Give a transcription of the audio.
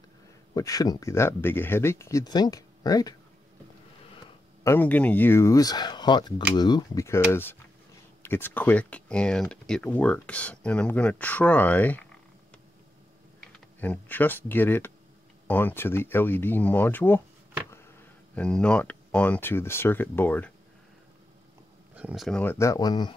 Which shouldn't be that big a headache, you'd think, right? I'm going to use hot glue because it's quick and it works. And I'm going to try and just get it onto the LED module and not onto the circuit board. So I'm just going to let that one